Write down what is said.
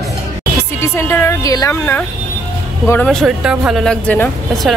City centre আর গেলাম না, গরমে শরীরটাও ভালো লাগছে না। তাছাড়া।